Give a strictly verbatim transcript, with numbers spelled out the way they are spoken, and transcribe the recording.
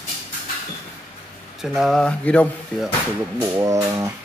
Trên uh, ghi đông thì uh, sử dụng bộ uh,